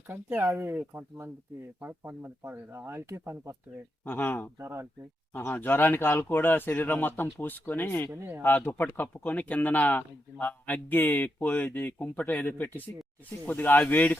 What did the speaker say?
కంటే అవి కొంతమందికి కొంతమంది పడదు, వాళ్ళకి పనికి వస్తుంది. జ్వరాలకి. జ్వరానికి వాళ్ళు కూడా శరీరం మొత్తం పూసుకొని ఆ దుప్పటి కప్పుకొని కిందన అగ్గి ఇది కుంపట ఏదో పెట్టేసి కొద్దిగా ఆ వేడి.